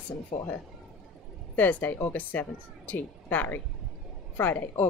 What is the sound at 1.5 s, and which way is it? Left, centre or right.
A woman's voice, left.